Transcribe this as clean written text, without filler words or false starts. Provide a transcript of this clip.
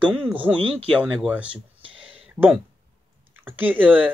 Tão ruim que é o negócio. Bom,